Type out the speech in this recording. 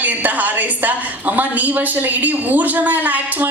ಅಂತ ಹಾರೈಸ್ತಾ, ಅಮ್ಮ, ನೀವಷ್ಟೆಲ್ಲ ಇಡೀ ಊರ್ ಜನ ಎಲ್ಲ ಆಕ್ಟ್.